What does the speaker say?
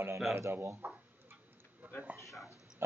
not a double. That shocks me.